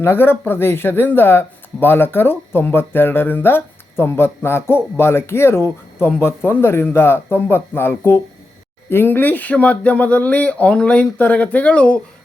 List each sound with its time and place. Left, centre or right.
0.0 s speech: left